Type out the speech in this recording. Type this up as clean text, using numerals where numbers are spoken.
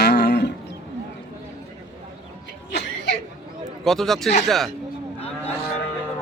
কত যাচ্ছে সেটা?